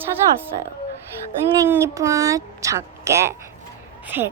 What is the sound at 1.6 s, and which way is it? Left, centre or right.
A woman's voice, centre.